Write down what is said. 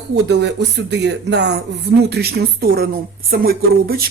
Ходили ось сюди на внутрішню сторону самої коробочки.